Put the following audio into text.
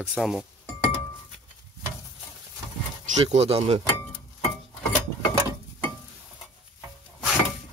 Tak samo. Przykładamy.